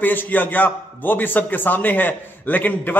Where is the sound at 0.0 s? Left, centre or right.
Left.